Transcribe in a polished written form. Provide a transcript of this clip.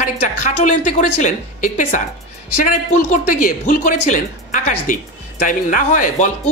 খানিকটা খাটো লেন্থে করেছিলেন এই পেসার। সেখানে পুল করতে গিয়ে ভুল করেছিলেন আকাশদীপ। টাইমিং না হয় বল।